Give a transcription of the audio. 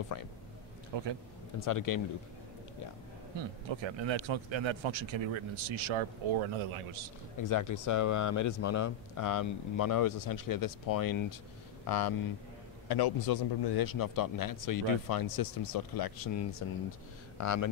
Frame. Okay. Inside a GameLoop. Yeah. Okay, and that function can be written in C# or another language. Exactly. So it is Mono. Mono is essentially at this point an open source implementation of .NET. So you do find systems.collections and